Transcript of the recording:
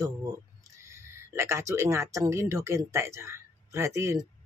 Dawa. Lek kacuke ngaceng ki ndoke entek, cah. Berarti.